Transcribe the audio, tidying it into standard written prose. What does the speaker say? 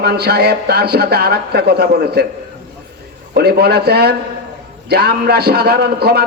সাহেব তার সাথে আর একটা কথা বলেছেন। উনি বলেছেন যে আমরা সাধারণ ক্ষমা।